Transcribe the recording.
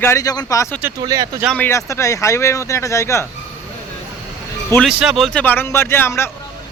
গাড়ি যখন পাস হচ্ছে টোলে এত জাম এই রাস্তাটা, এই হাইওয়ের মতন একটা জায়গা। পুলিশরা বলছে বারংবার যে আমরা।